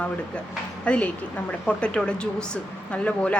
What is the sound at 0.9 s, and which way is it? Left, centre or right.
A woman's voice, centre.